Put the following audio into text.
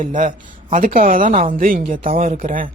இல்லை. அதுக்காக தான் நான் வந்து இங்கே தவம் இருக்கிறேன்.